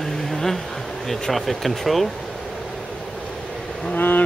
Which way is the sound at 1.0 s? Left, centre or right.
Centre.